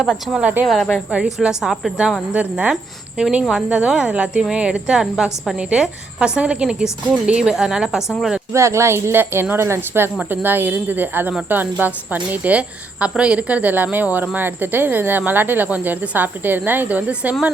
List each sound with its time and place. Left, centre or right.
0.0 s a woman's voice: centre
0.7 s speech: centre
1.1 s a woman's voice: centre
8.5 s a woman's voice: right